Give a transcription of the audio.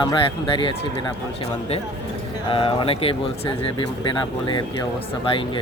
আমরা এখন দাঁড়িয়ে আছি বেনাপোল সীমান্তে। অনেকেই বলছে যে বেনাপোলের কী অবস্থা বা ইন্ডিয়া।